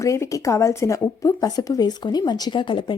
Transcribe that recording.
గ్రేవీకి కావాల్సిన ఉప్పు, పసుపు వేసుకొని మంచిగా కలపండి.